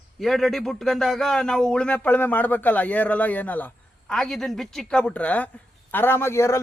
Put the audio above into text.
2 ಅಡಿ ಬಿಟ್ಕೊಂಡಾಗ ನಾವು ಉಳುಮೆ ಪಳುಮೆ ಮಾಡ್ಬೇಕಲ್ಲ, ಏರಲ್ಲ ಏನಲ್ಲ. ಆಗ ಇದನ್ನ ಬಿಚ್ಚಿಕ್ಕಾಬಿಟ್ರೆ ಆರಾಮಾಗಿ ಏರಲ್ಲಿ.